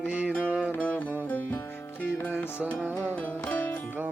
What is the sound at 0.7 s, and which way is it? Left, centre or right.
Music, left.